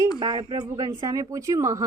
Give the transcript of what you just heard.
બાળપ્રભુ ઘનશ્યામે પૂછ્યું, મહંત.